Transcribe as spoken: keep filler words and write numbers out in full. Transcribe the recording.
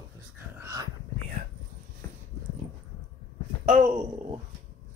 It's kind of hot in here. Oh!